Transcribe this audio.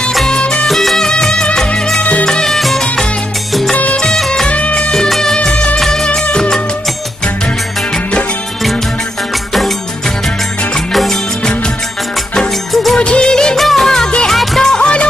বুঝিনি তো আগে এত।